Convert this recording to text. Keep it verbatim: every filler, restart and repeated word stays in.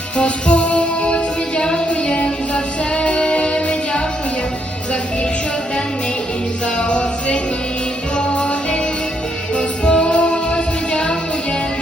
Господь, ми дякуєм за все, ми дякуєм за хліб щоденний і за осені плоди. Господь, ми дякуєм.